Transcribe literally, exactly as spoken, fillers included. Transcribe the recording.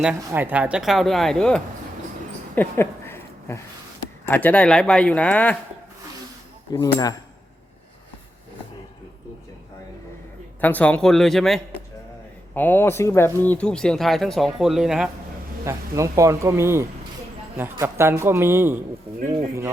นะอ้ายถ่าจะเข้าด้วยอ้ายเด้อ อาจจะได้หลายใบอยู่นะ อยู่นี่นะ จุดธูปเสียงทายกันก่อนนะครับ ทั้งสองคนเลยใช่ไหม ใช่ อ๋อซื้อแบบมีธูปเสียงทายทั้งสองคนเลยนะฮะนะน้องปอนก็มีนะกัปตันก็มีโอ้โหพี่น้อง